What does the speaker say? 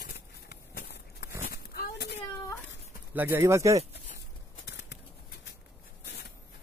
लग जाएगी बस के।